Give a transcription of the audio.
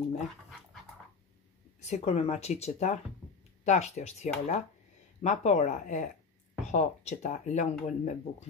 Sikur me ma qitë qëta, tashti është fjala, ma para e ha qëta longun me bukë.